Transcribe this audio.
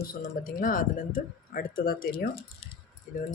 சொன்னோம் பார்த்தீங்களா, அதுலேருந்து அடுத்ததாக தெரியும். இது வந்து.